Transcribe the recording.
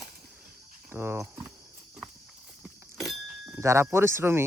তো যারা পরিশ্রমী।